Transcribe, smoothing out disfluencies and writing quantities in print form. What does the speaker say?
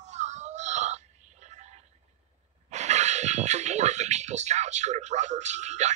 For more of The People's Couch, go to BravoTV.com.